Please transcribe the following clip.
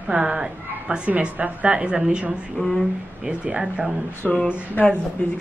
Per semester, that examination fee. Yes, they add that one. So that's basically.